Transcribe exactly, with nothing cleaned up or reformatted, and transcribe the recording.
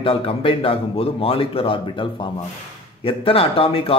Combined ஆகும்போது molecular orbital form ஆகும். எத்தனை அட்டாமிக்?